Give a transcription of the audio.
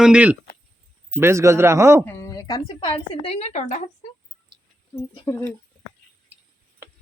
उंदिल base गजरा हो। एकान से पाड़ सिद्धे ना टोंडा से।